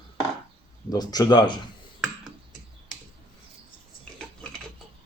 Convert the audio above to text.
Do sprzedaży.